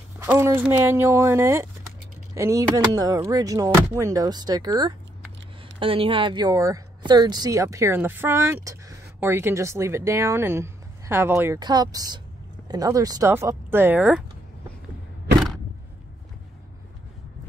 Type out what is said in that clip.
Owner's manual in it, and even the original window sticker. And then you have your third seat up here in the front, or you can just leave it down and have all your cups and other stuff up there.